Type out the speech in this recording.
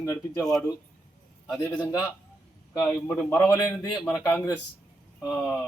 నడిపించేవాడు. అదేవిధంగా ఇప్పుడు మరవలేనిది మన కాంగ్రెస్.